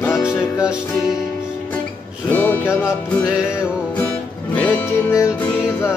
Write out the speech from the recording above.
Να ξεχαστείς, ζω κι αναπνέω με την ελπίδα.